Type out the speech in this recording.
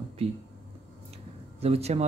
P. زه به.